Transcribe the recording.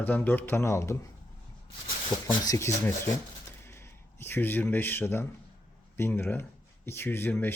Bunlardan 4 tane aldım. Toplam 8 metre. 225 liradan 1000 lira. 225.